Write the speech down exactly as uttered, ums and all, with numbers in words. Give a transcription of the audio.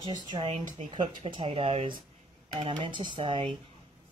Just drained the cooked potatoes, and I meant to say,